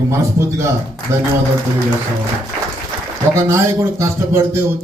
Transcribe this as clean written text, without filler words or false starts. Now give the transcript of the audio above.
మనస్ఫూర్తిగా ధన్యవాదాలు తెలియజేస్తా ఉన్నాం. ఒక నాయకుడు కష్టపడితే.